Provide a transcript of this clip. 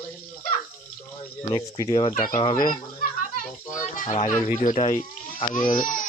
Next video আবার দেখা হবে। আর আগের ভিডিওটাই আগের।